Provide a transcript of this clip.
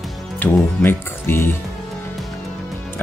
to make the